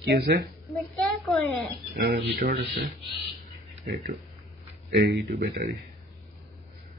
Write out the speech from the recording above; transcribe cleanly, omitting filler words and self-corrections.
কি আছে? ভিতৰত আছে। এইটো বেটাৰী।